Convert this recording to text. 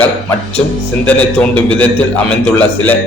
மற்றும் சிந்தனை தூண்டும் விதத்தில் அமைந்துள்ள சில.